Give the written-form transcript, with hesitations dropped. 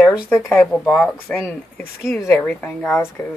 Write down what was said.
There's the cable box, and excuse everything, guys, because